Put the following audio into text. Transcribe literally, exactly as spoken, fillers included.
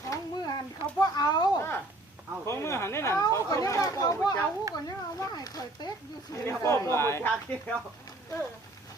ของมือหันเขาบ่เอา ของมือหันนี่นั่น เอา เขา ก็ยังว่าเขาบ่เอาก็ยังเอามาให้ข่อยเต็กอยู่สูง โฟมหลาย เออ